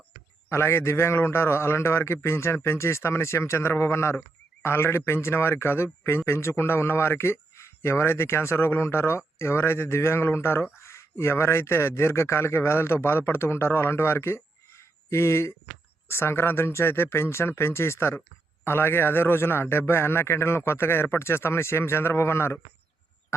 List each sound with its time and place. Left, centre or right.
0.5 s a man's voice: left